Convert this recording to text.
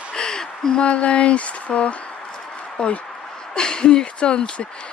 Maleństwo. Oj, niechcący.